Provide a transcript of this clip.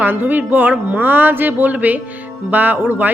বান্ধবীর বর মা যে বলবে বা ওর।